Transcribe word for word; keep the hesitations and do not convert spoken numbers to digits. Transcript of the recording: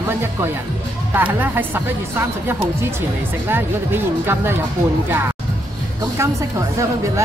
蚊一個人，但係咧喺十一月三十一號之前嚟食咧，如果你俾現金咧有半價。咁金色同銀色嘅分別咧？